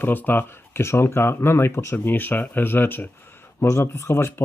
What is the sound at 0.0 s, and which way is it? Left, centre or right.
Speech, left.